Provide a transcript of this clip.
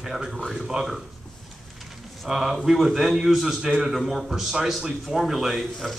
Category of other. We would then use this data to more precisely formulate a